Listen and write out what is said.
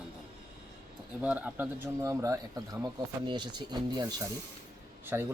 তো এবার আপনাদের জন্য আমরা একটা ধামাকা অফার নিয়ে এসেছি, ইন্ডিয়ান শাড়ি। শাড়িগুলো।